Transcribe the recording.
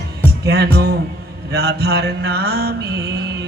কেন রাধার নামে।